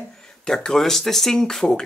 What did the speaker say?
Der größte Singvogel.